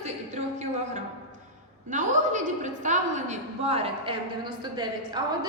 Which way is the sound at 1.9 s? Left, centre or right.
Right.